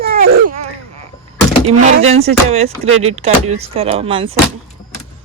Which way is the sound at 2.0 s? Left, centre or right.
Centre.